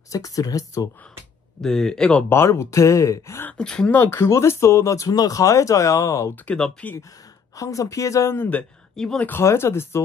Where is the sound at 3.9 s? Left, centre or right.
Left.